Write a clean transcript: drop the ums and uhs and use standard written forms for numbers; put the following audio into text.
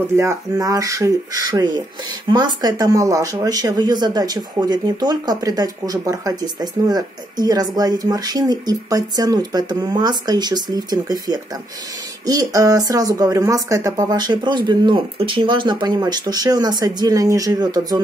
Для нашей шеи. Маска это омолаживающая, в ее задачи входит не только придать коже бархатистость, но и разгладить морщины и подтянуть, поэтому маска еще с лифтинг-эффектом. И сразу говорю, маска это по вашей просьбе, но очень важно понимать, что шея у нас отдельно не живет от зоны.